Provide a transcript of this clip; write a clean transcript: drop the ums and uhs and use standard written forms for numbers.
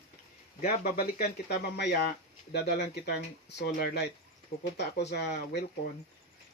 Gab, babalikan kita mamaya, dadalan kitang solar light. Pupunta ako sa Wilcon.